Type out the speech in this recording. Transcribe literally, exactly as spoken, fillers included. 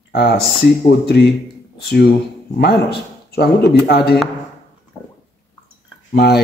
uh, C O three two minus. So I'm going to be adding my